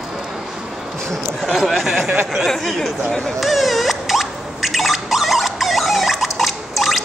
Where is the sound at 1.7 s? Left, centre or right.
Centre.